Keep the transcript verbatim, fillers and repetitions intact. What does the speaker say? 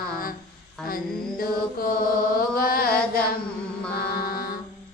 అందుకోగదమ్మా.